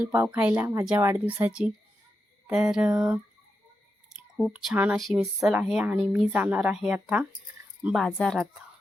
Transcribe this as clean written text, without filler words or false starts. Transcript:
पाव खायला माझ्या वाढदिवसाची. तर खूप छान अशी मिसल आहे आणि मी जाणार आहे आता बाजारात.